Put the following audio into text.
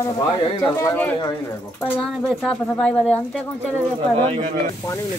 चले गए प्रधान भाई, साफ सफाई वाले अंते को चले गए प्रधान। पानी।